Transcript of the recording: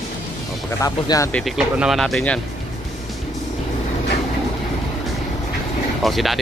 O, pagkatapos niyan, titiklop na naman natin yan. O, si Daddy.